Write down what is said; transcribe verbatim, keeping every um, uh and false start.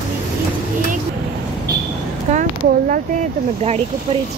एक कहाँ खोल डालते हैं तो मैं गाड़ी के ऊपर ही।